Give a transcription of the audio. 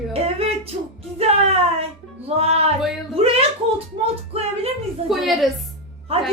Evet, çok güzel. Vay. Bayıldım. Buraya koltuk moltuk koyabilir miyiz acaba? Koyarız. Hadi.